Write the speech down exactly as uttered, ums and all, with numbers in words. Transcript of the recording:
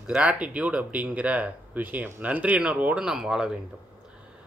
Gratitude அப்படிங்கிற விஷயம், நன்றியுணர்வோடு நாம் வாழ வேண்டும்.